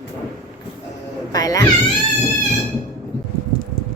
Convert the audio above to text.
ไปละ